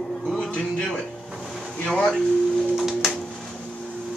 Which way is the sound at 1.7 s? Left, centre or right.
Centre.